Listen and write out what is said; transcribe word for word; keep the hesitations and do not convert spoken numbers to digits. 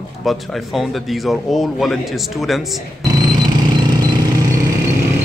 But I found that these are all volunteer students.